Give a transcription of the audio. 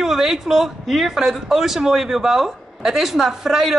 Nieuwe weekvlog hier vanuit het o zo mooie Bilbao. Het is vandaag vrijdag.